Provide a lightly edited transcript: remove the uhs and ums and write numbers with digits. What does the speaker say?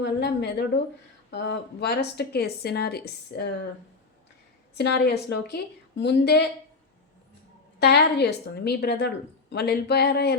వల్ల మెదడు worst case సినారియోస్లోకి ముందే తయారు చేస్తుంది. మీ బ్రదర్ వాళ్ళు వెళ్ళిపోయారా?